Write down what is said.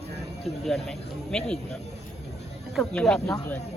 ถึงเดือนไหม ไม่ถึงเนอะ เกือบ ยังไม่ เกือบๆเนาะ ถึงเดือน